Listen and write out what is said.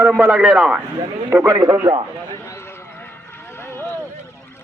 आरंभ लागलेला आहे. टोकन घेऊन जा.